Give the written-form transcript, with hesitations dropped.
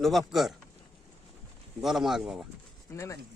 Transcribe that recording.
नवाबकर बोला माग बाबा. नाही नाही.